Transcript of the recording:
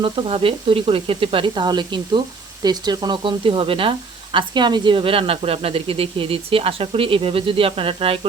উন্নতভাবে তৈরি করে খেতে পারি, তাহলে কিন্তু টেস্টের কোনো কমতি হবে না। আজকে আমি যেভাবে রান্না করে আপনাদেরকে দেখিয়ে দিচ্ছি, আশা করি এইভাবে যদি আপনারা ট্রাই করে।